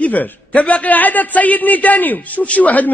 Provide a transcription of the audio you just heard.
كيفاش؟ تباقي عاد تصيدني تاني. شوف شي واحد.